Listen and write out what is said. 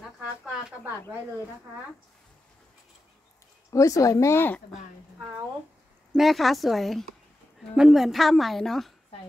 นะคะกากบาทไว้เลยนะคะ โอ้ยสวยแม่ สบายค่ะ เอา แม่คะสวย มันเหมือนผ้าไหมเนาะ ใส่